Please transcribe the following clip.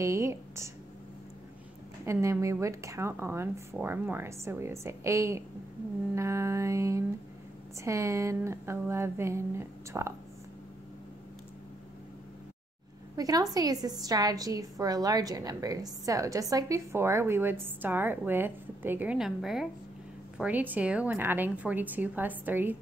8, and then we would count on 4 more. So we would say 8, 9, 10, 11, 12. We can also use this strategy for larger numbers. So just like before, we would start with the bigger number, 42, when adding 42 plus 33.